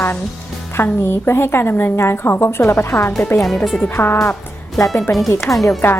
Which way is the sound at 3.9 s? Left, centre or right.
Left.